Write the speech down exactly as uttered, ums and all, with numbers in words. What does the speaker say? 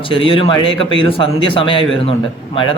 ചെറിയൊരു മഴയൊക്കെ പെയ്ത് സന്ധ്യ സമയമായി വരുന്നുണ്ട്. മഴ.